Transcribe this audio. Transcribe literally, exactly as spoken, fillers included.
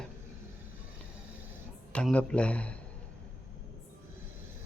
Thangapillai.